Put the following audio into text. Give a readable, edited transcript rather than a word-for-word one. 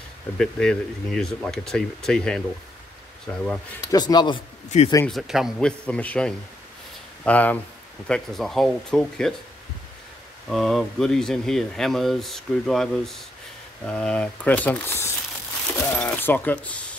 A bit there that you can use it like a T handle. So just another few things that come with the machine. In fact, there's a whole toolkit of goodies in here: hammers, screwdrivers, crescents, sockets.